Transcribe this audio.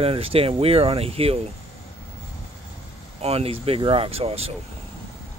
Understand, we are on a hill on these big rocks also.